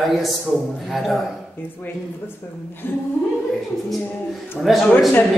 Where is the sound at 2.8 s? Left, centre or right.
Left.